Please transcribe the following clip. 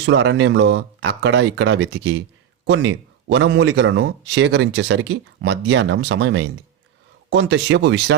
అరణ్యంలో అక్కడా ఇక్కడ వెతికి కొన్ని వనమూలికలను సేకరించేసరికి మధ్యాహ్నం సమయమైంది. కొంతసేపు విశ్రాంతి.